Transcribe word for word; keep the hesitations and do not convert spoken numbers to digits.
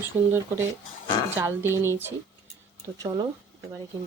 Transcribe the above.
সুন্দর করে জাল দিয়ে নিয়েছি। তো চলো এবারে কিন্তু।